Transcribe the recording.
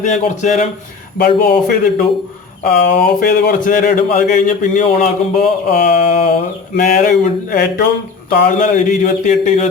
ഞാൻ കുറച്ച് നേരം ബൾബ് ഓഫ് ചെയ്തിട്ടു. ഓഫ് ചെയ്ത് കുറച്ച് നേരം ഇടും. അത് കഴിഞ്ഞ് പിന്നെ ഓണാക്കുമ്പോൾ നേരെ ഏറ്റവും താഴ്ന്ന ഒരു 28.